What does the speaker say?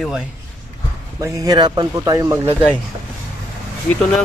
Mahihirapan po tayo maglagay. Dito na.